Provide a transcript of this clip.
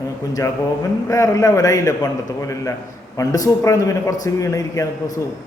കുഞ്ചാക്കോ ബോബൻ വേറെ ലെവലായില്ല, പണ്ടത്തെ പോലെയല്ല. പണ്ട് സൂപ്പറായിരുന്നു, പിന്നെ കുറച്ച് വീണിരിക്കാൻ ഇപ്പോൾ.